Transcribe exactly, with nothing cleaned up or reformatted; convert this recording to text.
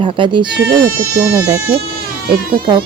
ঢাকা দিয়েছিল যাতে কেউ না দেখে। এদিকে কাউকে।